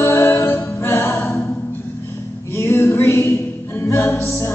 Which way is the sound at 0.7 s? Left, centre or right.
Left.